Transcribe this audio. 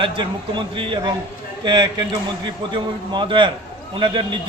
রাজ্যের মুখ্যমন্ত্রী এবং কেন্দ্রীয় মন্ত্রী প্রতিমা মহোদয়ের ওনাদের নির্দেশ।